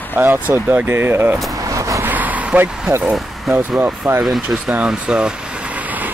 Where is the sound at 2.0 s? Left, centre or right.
Right.